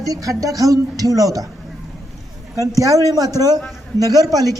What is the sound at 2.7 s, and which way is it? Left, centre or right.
A woman's voice, right.